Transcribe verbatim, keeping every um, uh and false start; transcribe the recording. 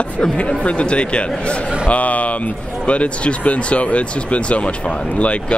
For Manfred to take in. Um, but it's just been so it's just been so much fun. Like.